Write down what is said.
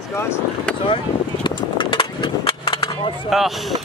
Guys, sorry. Oh.